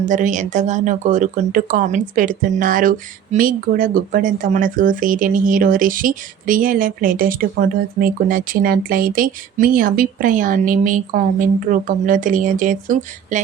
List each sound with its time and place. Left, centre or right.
0.0 s speech: right